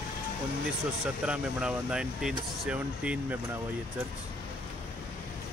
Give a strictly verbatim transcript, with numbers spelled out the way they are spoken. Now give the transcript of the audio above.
उन्नीस सौ सत्रह में बना हुआ, नाइनटीन सेवनटीन में बना हुआ ये चर्च।